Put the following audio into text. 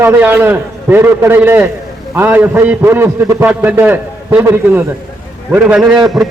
ാണ് പേരൂർക്കടയിലെ ആ SI police department ചെയ്തിരിക്കുന്നത്. ഒരു വനിതയെ.